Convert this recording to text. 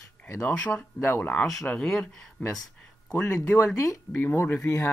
11 دولة، 10 غير مصر. كل الدول دي بيمر فيها.